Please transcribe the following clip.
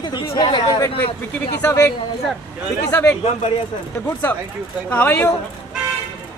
Wait, wait, wait, Vicky, Vicky sir, wait. Vicky sir, wait. एकदम बढ़िया sir. Good sir. Thank you. How are you?